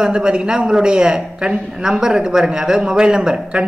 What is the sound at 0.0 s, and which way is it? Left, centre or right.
A man's voice, centre.